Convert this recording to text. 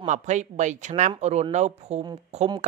23ឆ្នាំ រស់នៅភូមិឃុំ។